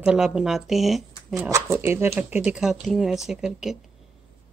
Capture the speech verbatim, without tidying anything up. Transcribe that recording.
गला बनाते हैं। मैं आपको इधर रख के दिखाती हूँ ऐसे करके।